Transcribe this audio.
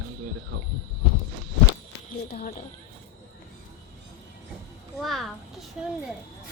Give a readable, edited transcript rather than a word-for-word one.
এখন তুমি এটা খাও। ধরো। ওয়াও, কি সুন্দর।